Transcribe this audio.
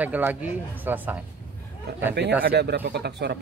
Segel lagi, selesai. Dan ada berapa kotak suara?